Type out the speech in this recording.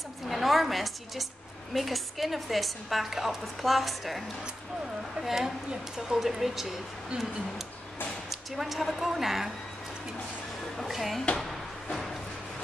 Something enormous, you just make a skin of this and back it up with plaster. Oh, okay. Yeah. To hold it rigid. Mm-hmm. Do you want to have a go now? Okay.